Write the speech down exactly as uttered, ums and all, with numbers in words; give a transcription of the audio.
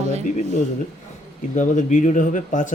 বিভিন্ন ওজনের, কিন্তু আমাদের ভিডিওটা হবে পাঁচ।